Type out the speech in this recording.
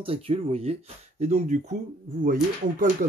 Tentacules, vous voyez. Et donc du coup, vous voyez, on colle comme